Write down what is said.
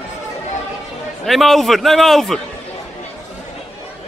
Neem over, neem over.